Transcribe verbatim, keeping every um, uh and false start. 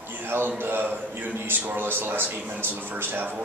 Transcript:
You held uh, U N D scoreless the last eight minutes of the first half. What